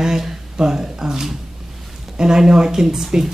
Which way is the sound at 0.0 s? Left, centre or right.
Centre.